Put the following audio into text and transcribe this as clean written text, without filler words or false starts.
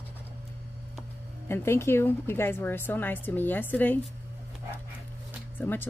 And thank you. You guys were so nice to me yesterday. So much.